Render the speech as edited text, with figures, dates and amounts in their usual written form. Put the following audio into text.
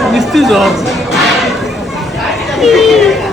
मिस्ती जोर।